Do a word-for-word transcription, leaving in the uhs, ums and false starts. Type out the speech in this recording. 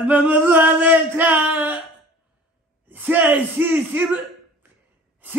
الموضوع هذا تاع سي سي.